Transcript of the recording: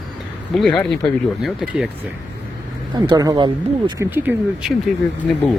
Були гарні павільйони, отакі, як це. Там торгували булочки, тільки чим тільки не було.